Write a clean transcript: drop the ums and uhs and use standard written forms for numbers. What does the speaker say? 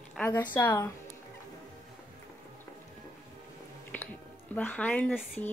Agus behind the scenes.